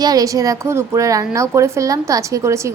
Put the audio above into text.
আর এসে দেখো দুপুরে রান্নাও করে ফেললাম। তো আজকে করেছি।